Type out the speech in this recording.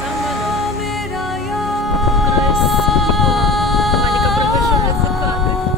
Самолет. Красиво. Малика провожает закаты.